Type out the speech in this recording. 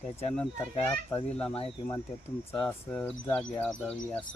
त्याच्यानंतर काय हप्ता दिला नाही. ते म्हणते तुमचं असं जागे अभावी असं.